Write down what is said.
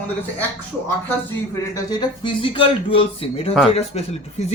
আমাদের কাছে 128 GB variant আছে। এটা ফিজিক্যাল ডুয়াল সিম, এটা হচ্ছে এটা স্পেশালিটি।